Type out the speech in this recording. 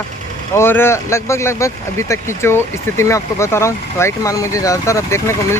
और लगभग अभी तक की जो स्थिति मैं आपको बता रहा हूँ, वाइट माल मुझे ज़्यादातर अब देखने को मिल।